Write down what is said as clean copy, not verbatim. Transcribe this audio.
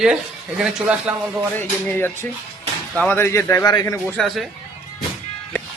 এখানে চলে আসলাম অন্ধকারে, এই যে নিয়ে যাচ্ছি। তো আমাদের এই যে ড্রাইভার এখানে বসে আছে।